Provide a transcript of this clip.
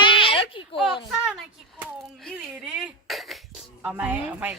แล้วขี้โกง ออกซ่านะขี้โกงอีหลีดิ เอาไหมเอาไหม